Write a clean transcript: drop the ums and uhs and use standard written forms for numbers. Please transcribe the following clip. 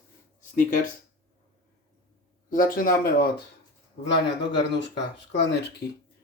Snickers. Zaczynamy od wlania do garnuszka szklaneczki.